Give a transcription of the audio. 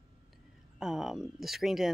The screened-in